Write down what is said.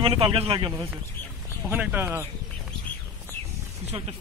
মানে তাল গাছ লাগানো হয়েছে ওখানে একটা কিছু একটা।